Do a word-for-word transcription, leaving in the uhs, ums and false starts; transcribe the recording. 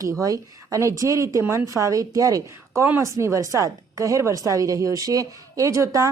હોય અને જે રીતે મન ફાવે ત્યારે કમોસમી વરસાદ કહેર વરસાવી રહ્યો છે, એ જોતાં.